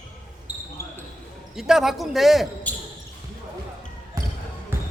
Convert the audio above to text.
이따 바꾸면 돼.